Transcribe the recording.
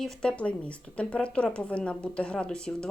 В тепле місто. Температура повинна бути градусів.